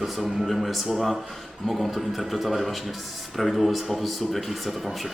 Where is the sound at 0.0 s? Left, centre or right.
Centre.